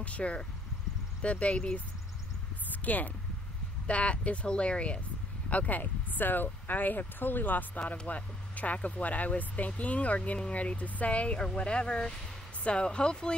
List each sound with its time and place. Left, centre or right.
0.0 s speech: left
2.7 s a sound: left
3.8 s speech: left
5.5 s speech: left